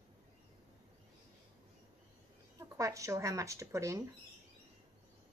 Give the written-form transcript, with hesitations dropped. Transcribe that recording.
Not quite sure how much to put in.